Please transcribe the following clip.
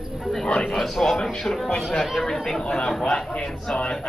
Alrighty guys, so I'll make sure to point out everything on our right hand side.